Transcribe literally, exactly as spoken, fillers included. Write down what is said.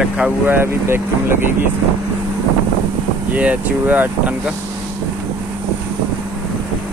रखा हुआ है, अभी वैक्यूम लगेगी इसमें। ये एच यू है आठ टन का।